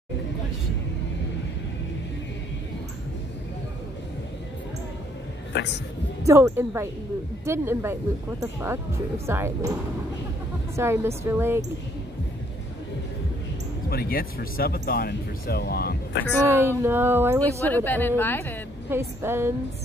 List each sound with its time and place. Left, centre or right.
6.2 s speech: centre
10.8 s speech: centre
13.8 s speech: left
16.4 s speech: centre
17.4 s speech: centre
18.9 s speech: centre